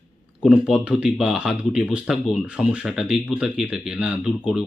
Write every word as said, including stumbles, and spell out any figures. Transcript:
কোনো পদ্ধতি বা হাত গুটিয়ে বসে থাকবো, সমস্যাটা দেখবো তাকিয়ে তাকিয়ে, না দূর করে।